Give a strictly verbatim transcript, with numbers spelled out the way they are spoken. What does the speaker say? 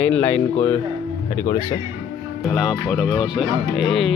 Line লাইনকৈ হেৰি কৰিছে। এইফালে আমাৰ ভৈৰৱেও আছে। এই।